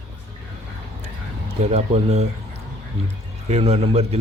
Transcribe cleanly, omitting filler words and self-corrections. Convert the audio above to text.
तर आपण स्क्रीनवर नंबर दिला.